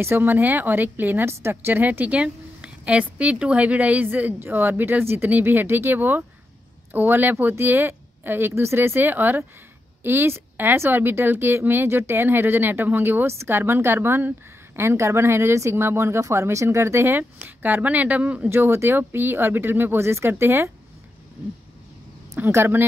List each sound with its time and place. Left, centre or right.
0.0 s a woman's voice: right
17.2 s a woman's voice: right
18.5 s speech: right
22.4 s speech: right